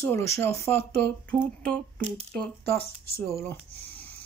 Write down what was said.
Solo, cioè ho fatto tutto, tutto da solo.